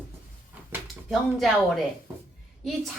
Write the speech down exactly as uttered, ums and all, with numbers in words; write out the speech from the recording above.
병자월에 이.